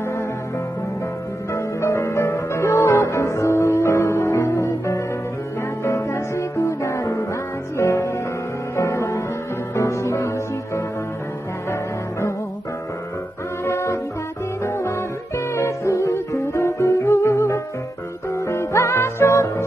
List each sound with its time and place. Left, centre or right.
1.5 s music: left
13.7 s music: left